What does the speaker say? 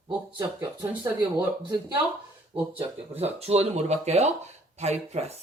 목적격. 전치사 뒤에 뭐, 무슨 격? 목적격. 그래서 주어는 뭐로 바뀌어요? by 플러스.